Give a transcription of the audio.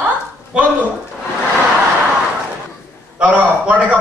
बन्द हो। तर पढेका।